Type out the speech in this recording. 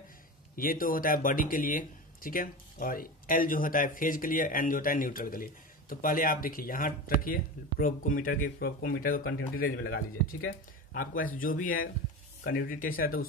ये तो होता है बॉडी के लिए, ठीक है, और एल जो होता है फेज के लिए, एन जो होता है न्यूट्रल के लिए। तो पहले आप देखिए यहाँ रखिए प्रोब को, मीटर के प्रोब को, मीटर को कंटिन्यूटी रेंज में लगा लीजिए, ठीक है। आपके पास जो भी है कंटिन्यूटी टेस्टर है तो।